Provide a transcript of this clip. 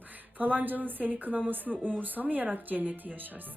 Falancanın seni kınamasını umursamayarak cenneti yaşarsın.